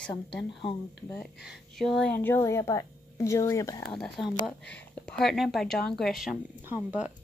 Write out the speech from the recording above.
Something, home book. Julie and Julia by Julia Bell, that's a home book. The Partner by John Grisham, home book.